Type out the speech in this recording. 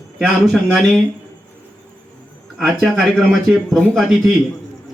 त्या अनुषंगाने आजच्या कार्यक्रमाचे प्रमुख अतिथी.